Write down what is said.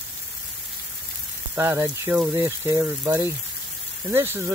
Thought I'd show this to everybody. And this is